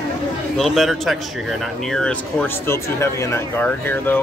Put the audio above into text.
A little better texture here, not near as coarse, still too heavy in that guard hair though.